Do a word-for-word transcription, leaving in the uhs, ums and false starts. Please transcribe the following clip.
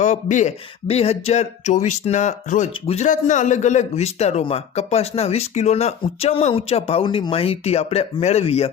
બે બે હજાર ચોવીસના રોજ ગુજરાતના અલગ અલગ વિસ્તારોમાં કપાસના વીસ કિલોના ઊંચામાં ઊંચા ભાવની માહિતી આપણે મેળવીએ.